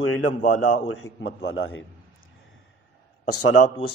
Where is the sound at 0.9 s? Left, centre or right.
Left.